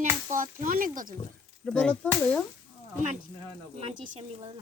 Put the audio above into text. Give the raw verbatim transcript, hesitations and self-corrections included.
পথে অনেক গজল। বলো তো ভাইয়া। মানছি সামনে বলো।